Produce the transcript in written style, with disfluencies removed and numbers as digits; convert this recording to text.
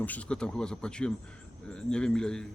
Wszystko tam chyba zapłaciłem, nie wiem ile.